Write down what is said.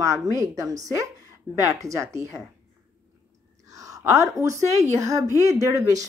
में एकदम से बैठ जाती है। और उसे यह भी दृढ़।